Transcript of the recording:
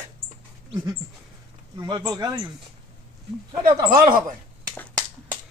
Não vai pra lugar nenhum. Cadê o cavalo, rapaz?